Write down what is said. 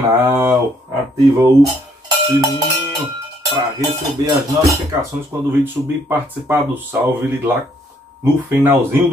Canal, ativa o sininho para receber as notificações quando o vídeo subir e participar do salve lá no finalzinho.